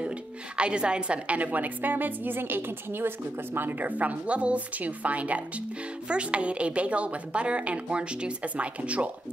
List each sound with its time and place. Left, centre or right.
0.6 s a woman's voice: right